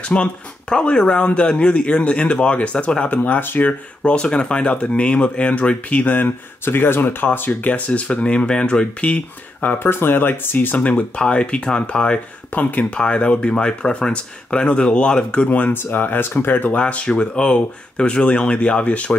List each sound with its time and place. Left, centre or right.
0.0 s speech: left
3.2 s speech: left
4.0 s speech: centre; by 7.7 s left
7.7 s speech: left
9.8 s speech: left
10.9 s speech: left
12.5 s speech: left
12.9 s speech: left
16.7 s speech: left